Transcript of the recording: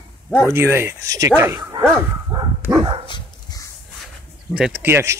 Podívej, štěkaj. Tetky jak.